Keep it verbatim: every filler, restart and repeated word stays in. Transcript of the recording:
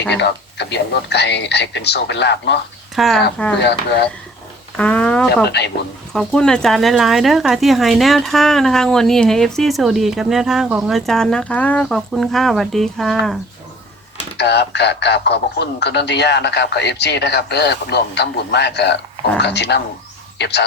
อยู่ดอกทะเบียนรถก็ให้ให้เป็นโซ่เป็นลาภเนาะ ค่ะ ครับ ค่ะ เพื่อเพื่อ อ้าวขอบ เพื่อเพิ่นให้บุญ ขอบคุณอาจารย์หลายๆเด้อค่ะ ที่ให้แนวทางนะคะงวดนี้ให้ FC โชคดีกับแนวทางของอาจารย์นะคะ ขอบคุณค่ะสวัสดีค่ะ ครับครับกราบขอบพระคุณคุณนนทิยานะครับกับ FC นะครับเด้อร่วมทำบุญมากกับผมกับที่นำเก็บสะ